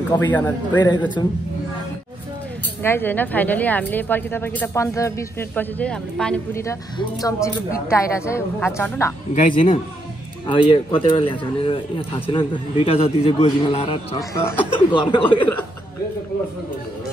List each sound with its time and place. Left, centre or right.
0.1 s speech: centre
2.8 s speech: centre
9.3 s speech: left